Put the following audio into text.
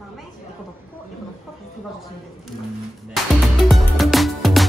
그다음에 이거 넣고 이거 넣고 다시 긁어주시면 돼요. 네.